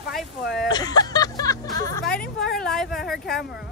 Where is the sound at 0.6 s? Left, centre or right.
Centre.